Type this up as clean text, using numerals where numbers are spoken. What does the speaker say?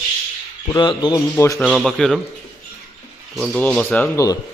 Bura dolu mu boş mu, hemen bakıyorum. Buranın dolu olması lazım, dolu.